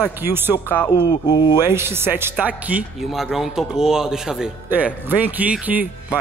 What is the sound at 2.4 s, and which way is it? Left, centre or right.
Speech, right.